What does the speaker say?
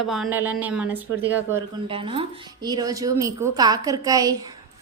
బాగుండాలని నేను మనస్ఫూర్తిగా కోరుకుంటాను. ఈరోజు మీకు కాకరకాయ.